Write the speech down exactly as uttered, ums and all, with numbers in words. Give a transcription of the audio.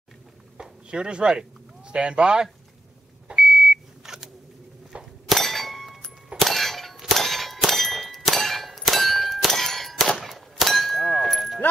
Shooters ready. Stand by. Oh, nice.